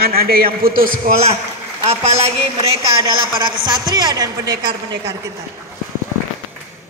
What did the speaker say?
Ada yang putus sekolah, apalagi mereka adalah para kesatria dan pendekar-pendekar kita.